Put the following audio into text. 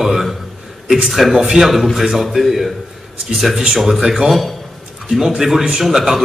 Extrêmement fier de vous présenter ce qui s'affiche sur votre écran, qui montre l'évolution de la part.